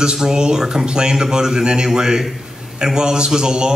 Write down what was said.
This role or complained about it in any way, and while this was a long